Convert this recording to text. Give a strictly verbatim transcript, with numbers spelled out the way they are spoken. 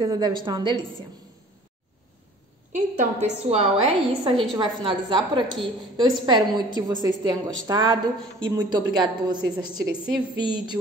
Deve estar uma delícia. Então, pessoal, é isso. A gente vai finalizar por aqui. Eu espero muito que vocês tenham gostado e muito obrigado por vocês assistirem esse vídeo.